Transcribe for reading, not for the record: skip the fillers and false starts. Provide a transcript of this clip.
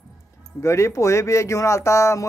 गडी पोहे बिहे घेऊन आलता.